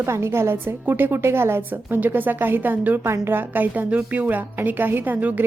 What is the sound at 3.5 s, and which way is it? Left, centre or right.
A woman's voice, right.